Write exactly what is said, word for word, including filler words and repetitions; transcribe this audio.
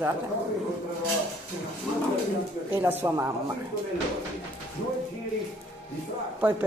E la sua mamma. Poi per